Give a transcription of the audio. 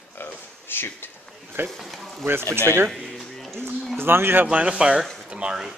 Of shoot. Okay. With which figure? As long as you have line of fire. With the Marut.